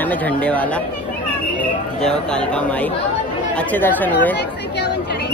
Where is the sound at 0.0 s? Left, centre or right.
Centre.